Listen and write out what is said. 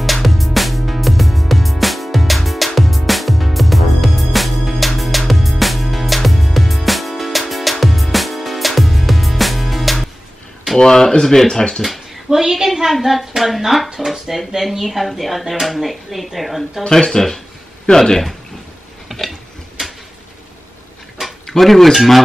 Or is it better toasted? Well, you can have that one not toasted, then you have the other one later on toasted. Toasted. Good idea. Why do you always marvel?